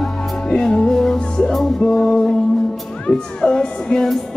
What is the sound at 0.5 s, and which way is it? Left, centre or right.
Music, centre.